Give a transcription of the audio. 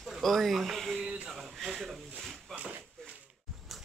Uy.